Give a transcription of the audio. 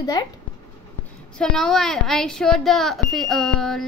That. So now I showed the